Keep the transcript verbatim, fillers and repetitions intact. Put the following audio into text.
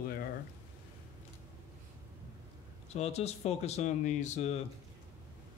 They are. So I'll just focus on these uh,